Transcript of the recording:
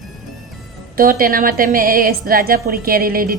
તો તેના માટે મેં એક રાજાપુરી કેરી લીધી.